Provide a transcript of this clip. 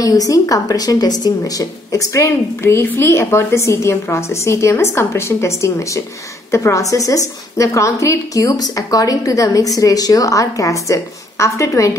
Using compression testing machine. Explain briefly about the CTM process. CTM is compression testing machine. The process is the concrete cubes according to the mix ratio are casted. After 20